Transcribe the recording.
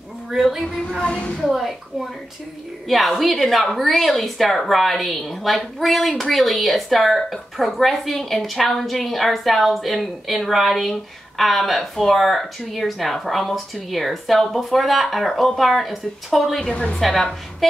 Really be riding for like 1 or 2 years. Yeah, we did not really start riding, like really, really start progressing and challenging ourselves in riding for 2 years now, for almost 2 years. So before that, at our old barn, it was a totally different setup.